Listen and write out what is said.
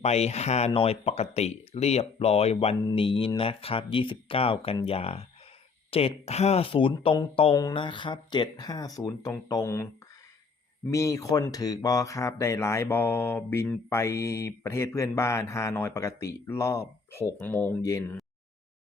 ไปฮานอยปกติเรียบร้อยวันนี้นะครับ 29 กันยา 750 ตรงๆนะครับ 750 ตรงๆ มีคนถืกบอครับ ได้หลายบอ บินไปประเทศเพื่อนบ้านฮานอยปกติรอบ 6 โมงเย็น